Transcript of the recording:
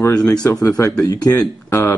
Version, except for the fact that you can't